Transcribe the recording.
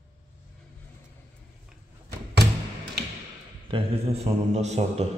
Dəhlizin sonunda sağda.